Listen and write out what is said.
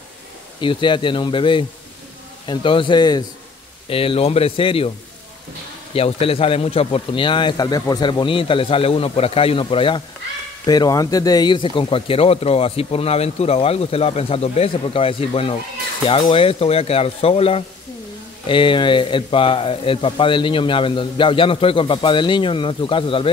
Y usted ya tiene un bebé. Entonces, el hombre es serio. Y a usted le salen muchas oportunidades, tal vez por ser bonita, le sale uno por acá y uno por allá. Pero antes de irse con cualquier otro, así por una aventura o algo, usted lo va a pensar dos veces porque va a decir, bueno, si hago esto voy a quedar sola. El papá del niño me abandonó. Ya no estoy con el papá del niño, no es tu caso tal vez.